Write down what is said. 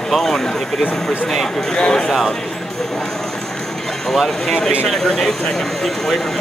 Boned if it isn't for Snake, who can close out. A lot of camping. He's trying to grenade tech him to keep away from